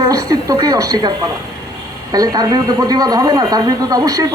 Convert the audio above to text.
অস্তিত্বকেই অস্বীকার করা। তাহলে তার বিরুদ্ধে প্রতিবাদ হবে না? তার বিরুদ্ধে অবশ্যই।